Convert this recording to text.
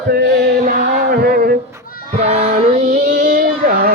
हो प्राणी।